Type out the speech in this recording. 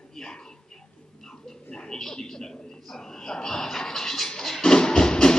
Yeah, I got it. Yeah. No, you just need to know what it is.